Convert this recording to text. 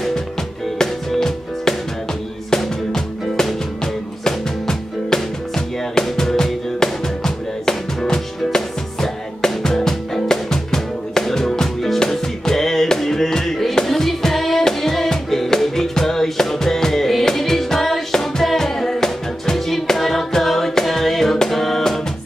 Coupé les petits, parce que ma vie sera mieux, il faut que j'ouvre mon sortie. Petit a rigolé devant ma boule à gauche, je lui dis si ça te va, t'as qu'à comprendre au dialogue, et je me suis fait virer. Et je me suis fait virer. Et les Beach Boys chantaient. Et les Beach Boys chantaient. Un truc qui me colle encore au cœur et au corps.